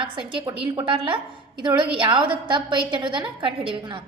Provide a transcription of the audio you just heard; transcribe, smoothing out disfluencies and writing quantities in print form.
ಸಂಖ್ಯೆ ಕೊಟ್ಟು ಇಲ್ಲಿ ಕೊಟ್ಟಾರಲ್ಲ, ಇದ್ರೊಳಗೆ ಯಾವ್ದು ತಪ್ಪು ಐತೆ ಅನ್ನೋದನ್ನು ಕಂಡು ಹಿಡಿಬೇಕು ನಾವು.